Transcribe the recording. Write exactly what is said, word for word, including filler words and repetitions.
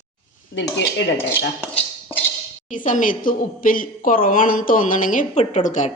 ഇതിലേക്ക് ഇടട്ടെ കേട്ടോ. ഈ സമയത്ത് ഉപ്പിൽ കുറവാണെന്ന് തോന്നണമെങ്കിൽ ഉപ്പ് ഇട്ട് കൊടുക്കാം.